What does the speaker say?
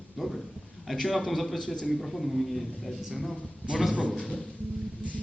Добре? А якщо раптом запрацює цей мікрофон, ви мені дайте сигнал. Можна спробувати, так?